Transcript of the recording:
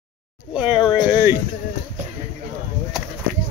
Larry!